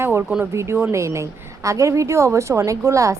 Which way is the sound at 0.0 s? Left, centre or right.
Right.